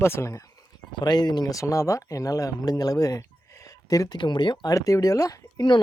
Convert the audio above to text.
சொல்லுங்கள். குறை நீங்கள் சொன்னால் தான் என்னால் முடிஞ்ச அளவு திருத்திக்க முடியும். அடுத்த வீடியோவில் இன்னும்.